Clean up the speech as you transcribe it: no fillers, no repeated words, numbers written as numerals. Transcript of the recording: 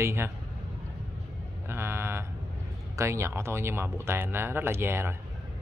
Ha. Cây nhỏ thôi nhưng mà bộ tàn nó rất là già rồi.